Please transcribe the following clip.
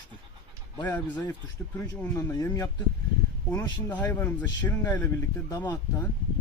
Bayağı bir zayıf düştü. Pirinç unundan da yem yaptık. Onu şimdi hayvanımıza şırıngayla birlikte damaktan.